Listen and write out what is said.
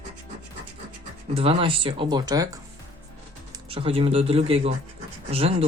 12 oboczek. Przechodzimy do drugiego rzędu.